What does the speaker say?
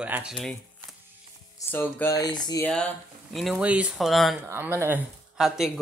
Actually. So guys, yeah. Anyways, hold on. I'm gonna have to go.